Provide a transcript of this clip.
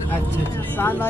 अच्छा, अच्छा।